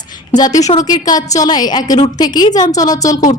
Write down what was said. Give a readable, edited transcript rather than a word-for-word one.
জাতীয় সড়কের কাজ চলায় এক রুট থেকেই যান চলাচল করতে।